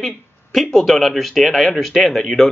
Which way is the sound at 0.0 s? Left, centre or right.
Centre.